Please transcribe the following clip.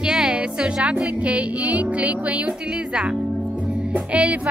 Que é essa, eu já cliquei e clico em utilizar. Ele vai